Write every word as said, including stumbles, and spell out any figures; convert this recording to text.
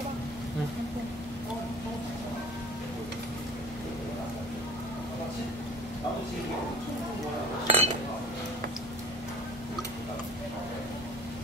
응.